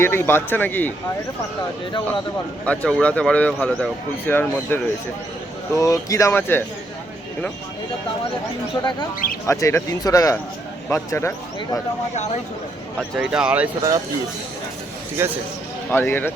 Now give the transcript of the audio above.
এটা কি বাচ্চা নাকি? এটা পাট্টা আছে, এটা ওড়াতে পারবে। আচ্ছা, উড়াতে পারবে ভালো। দেখো, ফুলশিরার মধ্যে রয়েছে। তো কি দাম আছে এগুলো? এটার দাম আছে 300 টাকা। আচ্ছা, এটা 300 টাকা বাচ্চাটা। এটার দাম আছে 250 টাকা। আচ্ছা, এটা 250 টাকা পিস, ঠিক আছে। আর এটা